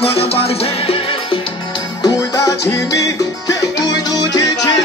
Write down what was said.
Guanabara vem, cuida de mim, que eu cuido de ti.